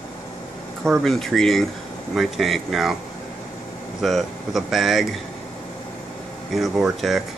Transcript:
Carbon treating my tank now with a bag and a Vortech.